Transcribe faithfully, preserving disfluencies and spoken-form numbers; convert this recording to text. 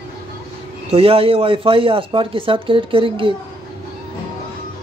तो यह ये वाईफाई हॉटस्पॉट के साथ कनेक्ट करेंगे।